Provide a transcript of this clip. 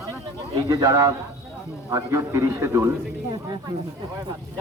এই যে যারা আজকে 30শে জুন।